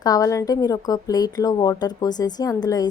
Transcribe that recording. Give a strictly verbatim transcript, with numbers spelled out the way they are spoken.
కావాలంటే మీరు ఒక ప్లేట్లో వాటర్ పోసేసి అందులో.